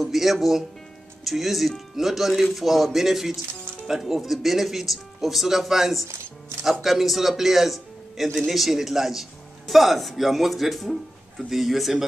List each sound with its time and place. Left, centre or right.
0.0 s speech: centre
6.0 s chopping: right
6.6 s speech: centre